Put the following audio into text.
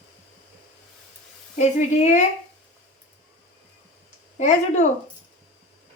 ए स्वीटी, ए सुटू.